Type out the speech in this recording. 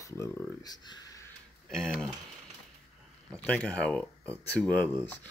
Liveries. And I think I have two others.